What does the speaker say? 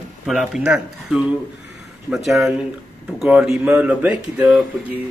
Pulau Pinang. Tu macam pukul 5 lebih kita pergi.